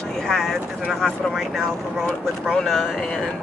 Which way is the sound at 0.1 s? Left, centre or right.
Centre.